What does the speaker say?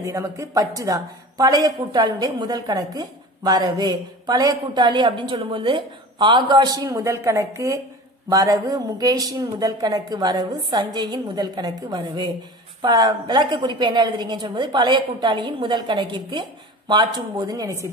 நமக்கு பற்று தான். பழைய கூட்டாளியுடைய முதல் கணக்கு வரவு. பழைய கூட்டாளி அப்படின்னு சொல்லும்போது ஆகாஷின் முதல் கணக்கு வரவு, முகேஷின் முதல் கணக்கு வரவு, சஞ்சயின் முதல் கணக்கு வரவு. விளக்க குறிப்பு என்ன எழுதுறீங்கன்னு சொல்லும்போது பழைய கூட்டாளியின் முதல் கணக்கிற்கு மாற்றும் போதுன்னு நினைச்சு.